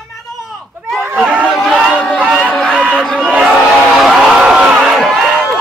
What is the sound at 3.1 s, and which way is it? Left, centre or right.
Crowd, centre.